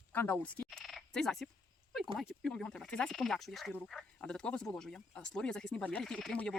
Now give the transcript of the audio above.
Кандаурський. Цей засіб, ой, комарики, бігом, бігом треба. Цей засіб пом'якшує шкіру рук, а додатково зволожує, створює захисний бар'єр, який утримує.